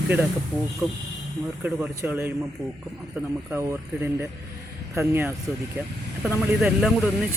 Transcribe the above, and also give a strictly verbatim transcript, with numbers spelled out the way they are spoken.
ഓർക്കിഡൊക്കെ പൂക്കും. Orchid കുറച്ച് നാൾ കഴിയുമ്പോൾ പൂക്കും. അപ്പോൾ നമുക്ക് ആ ഓർക്കിഡിന്റെ ഭംഗി ആസ്വദിക്കാം. അപ്പോൾ നമ്മളിതെല്ലാം കൂടെ ഒന്നിച്ച്.